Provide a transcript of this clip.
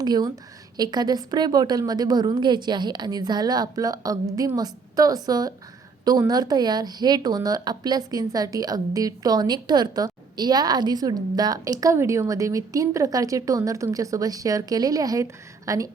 घेऊन एखाद्या स्प्रे बॉटलमध्ये भरून घ्यायची आहे आणि झालं आपलं अगदी मस्त असं टोनर तयार. हे टोनर आपल्या स्किनसाठी अगदी टॉनिक ठरतं. याआधीसुद्धा एका व्हिडिओमध्ये मी 3 प्रकारचे टोनर तुमच्यासोबत शेअर केलेले आहेत आणि.